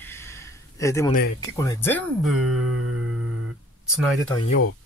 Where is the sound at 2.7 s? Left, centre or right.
Right.